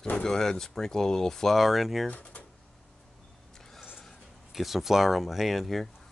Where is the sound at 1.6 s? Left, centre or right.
Centre.